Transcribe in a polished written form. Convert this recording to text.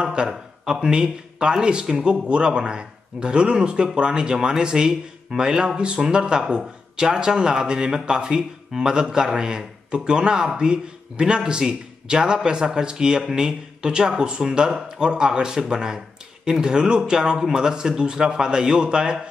कर अपनी काली स्किन को गोरा बनाएं। घरेलू नुस्खे पुराने जमाने से ही महिलाओं की सुंदरता को चार चांद लगा देने में काफ़ी मददगार रहे हैं। तो क्यों ना आप भी बिना किसी ज़्यादा पैसा खर्च किए अपनी त्वचा को सुंदर और आकर्षक बनाएं। इन घरेलू उपचारों की मदद से दूसरा फायदा ये होता है।